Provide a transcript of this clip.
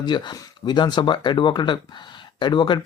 રાજ્ય વિધાનસભા એડવોકેટ.